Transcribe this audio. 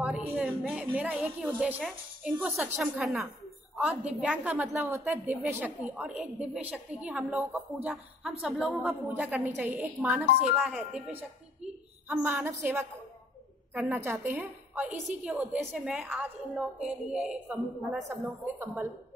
और मेरा एक ही उद्देश्य है, इनको सक्षम करना। और दिव्यांग का मतलब होता है दिव्य शक्ति, और एक दिव्य शक्ति की हम लोगों को पूजा, हम सब लोगों का पूजा करनी चाहिए। एक मानव सेवा है, दिव्य शक्ति की हम मानव सेवा करना चाहते हैं। और इसी के उद्देश्य से मैं आज इन लोगों के लिए मतलब सब लोगों के लिए कंबल।